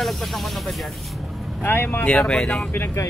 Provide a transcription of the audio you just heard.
Lagpas ng 105 yan. Ah, yung mga carbon Hindi na pwede. lang ang pinagka.